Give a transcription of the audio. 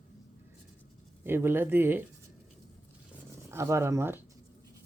এগুলা দিয়ে আবার আমার।